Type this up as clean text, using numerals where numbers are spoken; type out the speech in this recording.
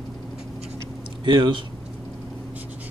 Is.